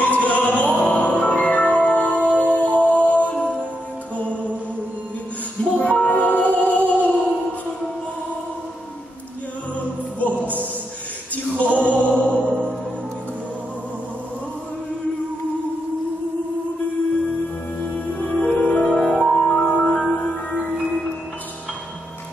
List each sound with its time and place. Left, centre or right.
0.0 s music: left
5.8 s music: left
9.8 s music: left
11.5 s music: left
12.4 s music: right
17.8 s music: left